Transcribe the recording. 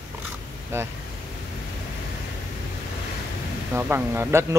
Đây. Nó bằng đất nung.